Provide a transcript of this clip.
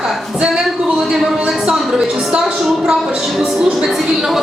Зененку Володимиру Олександровичу, старшому прапорщику служби цивільного.